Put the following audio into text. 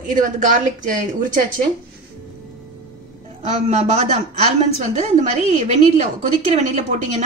இது வந்து கார்லிக் உரிச்சாச்சு. பாதாம் ஆல்மண்ட்ஸ் வந்து இந்த மாதிரி வெந்நீர்ல, கொதிக்கிற வெந்நீர்ல போட்டீங்கன்னா.